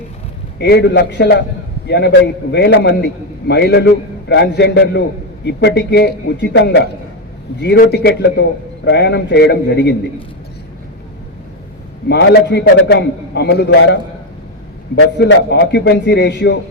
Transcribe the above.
7,80,000 మంది మహిళలు, ట్రాన్స్జెండర్లు ఇప్పటికే ఉచితంగా జీరో టికెట్లతో ప్రయాణం చేయడం జరిగింది. మహాలక్ష్మి పథకం అమలు ద్వారా బస్సుల ఆక్యుపెన్సీ రేషియో.